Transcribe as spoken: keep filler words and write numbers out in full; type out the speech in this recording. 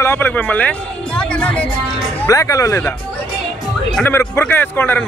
లోపలికి మిమ్మల్ని బ్లాక్ అలో లేదా? అంటే మీరు బుర్కా వేసుకున్నారని.